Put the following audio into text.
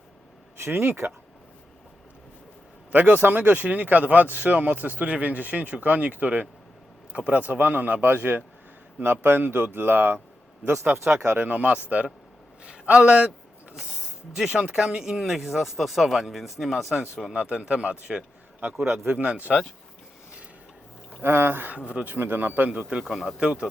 Silnika. Tego samego silnika 2.3 o mocy 190 koni, który opracowano na bazie napędu dla dostawczaka Renault Master, ale z dziesiątkami innych zastosowań, więc nie ma sensu na ten temat się akurat wywnętrzać. Wróćmy do napędu tylko na tył, to